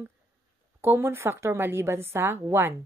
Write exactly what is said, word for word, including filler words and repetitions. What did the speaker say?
common factor maliban sa one.